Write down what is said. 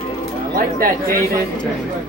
I like that, David.